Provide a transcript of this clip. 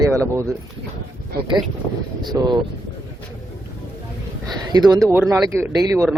விலை போகுது. Okay, so இது வந்து ஒரு நாளைக்கு டெய்லி ஒரு